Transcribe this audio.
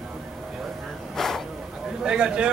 There you go, two.